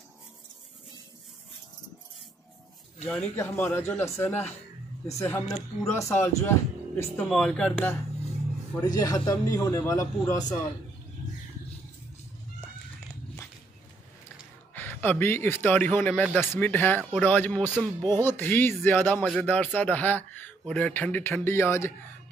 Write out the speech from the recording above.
यानी कि हमारा जो लहसुन है इसे हमने पूरा साल जो है इस्तेमाल करना है और ये ख़त्म नहीं होने वाला पूरा साल। अभी इफ्तारी होने में 10 मिनट हैं और आज मौसम बहुत ही ज़्यादा मज़ेदार सा रहा है और ठंडी ठंडी आज।